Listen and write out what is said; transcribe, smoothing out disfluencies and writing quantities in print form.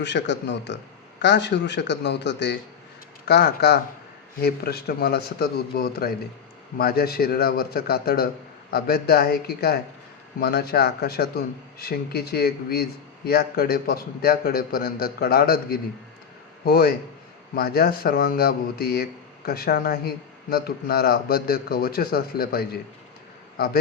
शकत नव्हतं. का शिरू शकत नव्हतं ते? का का? हे प्रश्न मला सतत उद्भवत राहिले. माझ्या शरीरावरचं कातडं अभेद्य आहे की काय? मनाच्या आकाशातून शंकेची एक वीज या कडेपासून त्या कडेपर्यंत कडाडत गेली. होय, माझ्या सर्वांगाभोवती एक कशानेही न तुटणारं अभेद्य कवचच असलं पाहिजे.